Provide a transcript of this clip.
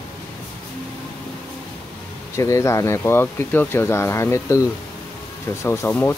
Chiếc ghế dài này có kích thước chiều dài là 2m4, chiều sâu 61.